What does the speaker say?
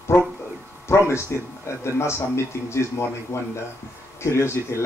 Promised him at the NASA meeting this morning when the Curiosity.